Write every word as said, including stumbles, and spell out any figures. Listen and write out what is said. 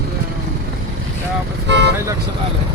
त्या स्फोट आहे लक्षात आलं.